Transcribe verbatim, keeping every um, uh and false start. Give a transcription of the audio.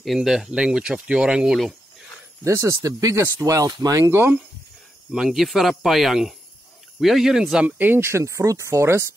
In the language of the Orang Ulu. This is the biggest wild mango, Mangifera payang. We are here in some ancient fruit forest.